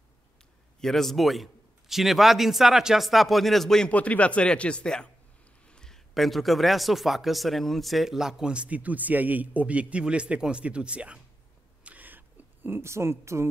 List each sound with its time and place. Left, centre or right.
0.7 s a man's voice: centre
3.9 s speech: left
5.7 s a sound: centre
6.1 s a man's voice: centre
8.6 s a man's voice: right
11.8 s a sound: right
12.9 s speech: right